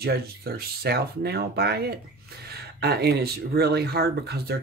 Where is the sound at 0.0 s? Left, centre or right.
Right.